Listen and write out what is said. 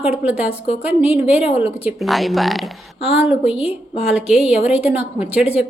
కడుపులో దాచుకోక నేను వేరే వాళ్ళకు చెప్పినాను అనమాట. వాళ్ళు పోయి వాళ్ళకి ఎవరైతే నాకు ముచ్చట.